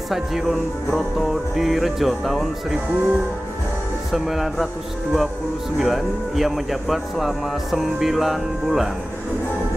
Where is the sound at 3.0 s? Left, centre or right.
Right.